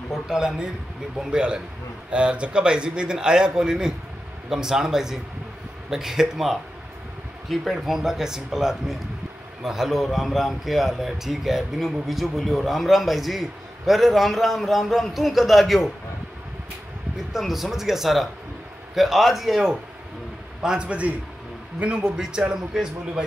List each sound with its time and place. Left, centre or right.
0.1 s a man's voice: centre
17.3 s a man's voice: centre
20.6 s a man's voice: centre